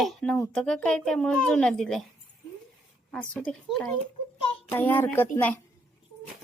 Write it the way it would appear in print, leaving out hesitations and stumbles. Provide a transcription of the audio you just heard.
नव्हतं का काय, त्यामुळे जुनं दिलंय. असू दे, काय काही हरकत नाही.